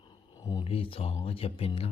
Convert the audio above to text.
องค์ที่สองก็จะเป็น